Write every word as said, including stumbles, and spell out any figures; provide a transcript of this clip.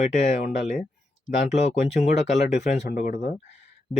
వైటే ఉండాలి. దాంట్లో కొంచెం కూడా కలర్ డిఫరెన్స్ ఉండకూడదు.